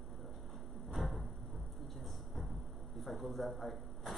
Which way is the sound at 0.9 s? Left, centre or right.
Centre.